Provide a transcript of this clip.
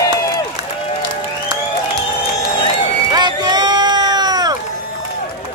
Thank you!